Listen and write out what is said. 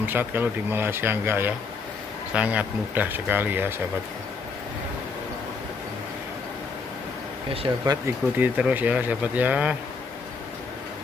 Samsat, kalau di Malaysia enggak ya. Sangat mudah sekali ya sahabat. Oke sahabat, ikuti terus ya sahabat ya.